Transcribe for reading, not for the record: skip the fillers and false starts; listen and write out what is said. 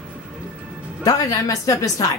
Darn it, I messed up this time.